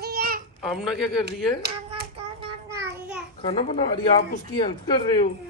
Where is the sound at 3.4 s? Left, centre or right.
Centre.